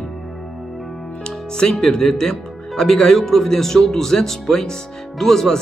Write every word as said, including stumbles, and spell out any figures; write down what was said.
Sem perder tempo, Abigail providenciou duzentos pães, duas vasilhas.